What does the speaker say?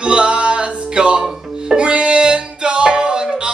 Glasgow window.